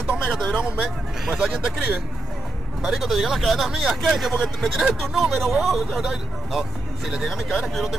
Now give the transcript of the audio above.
Megas te duran un mes. Pues ¿sabes quién te escribe? Marico, te llegan las cadenas mías, ¿qué? Que porque me tienes tu número, weón. O sea, no, si le llegan mis cadenas, que yo lo tengo.